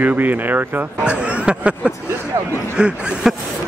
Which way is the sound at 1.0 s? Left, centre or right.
Centre.